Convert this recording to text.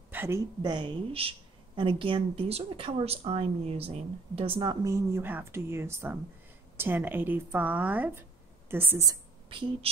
Putty Beige. And again, these are the colors I'm using. Does not mean you have to use them. 1085. This is Peach.